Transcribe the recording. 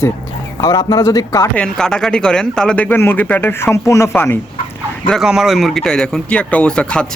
আবার আপনারা যদি কাটেন, কাটাকাটি করেন, তাহলে দেখবেন মুরগির পেটে সম্পূর্ণ পানি। যেরকম আমার ওই মুরগিটাই দেখুন কি একটা অবস্থা খাচ্ছে।